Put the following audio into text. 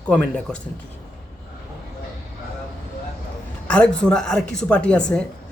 কমেন্টটা করছেন কি? আরেক জোড়া আরেক কিছু পার্টি আছে।